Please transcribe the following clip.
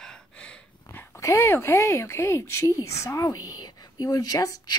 Okay. Geez, sorry. We were just